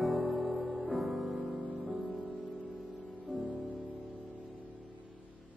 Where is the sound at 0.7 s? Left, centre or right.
Right.